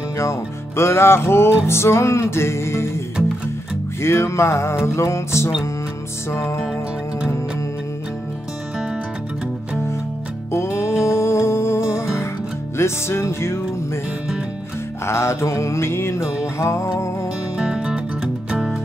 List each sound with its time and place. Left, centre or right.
0.2 s music: left
4.0 s music: left
10.5 s music: left
15.0 s music: left
17.6 s music: centre